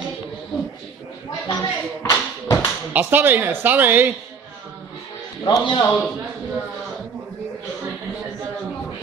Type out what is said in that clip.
A stavej hned, stavej! Rovně nahoru.